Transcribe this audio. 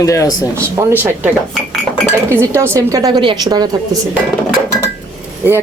দেওয়া আছে। অনলি 60 টাকা। 1 কেজিটাও সেম ক্যাটাগরি 100 টাকা থাকতেছে। এই।